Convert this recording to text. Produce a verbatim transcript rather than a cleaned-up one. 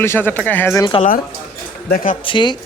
চল্লিশ হাজার টাকা হ্যাজেল কালার দেখাচ্ছি।